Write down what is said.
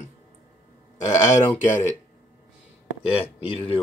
I don't get it. Yeah, neither do